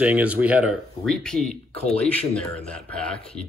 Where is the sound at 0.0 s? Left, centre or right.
Centre.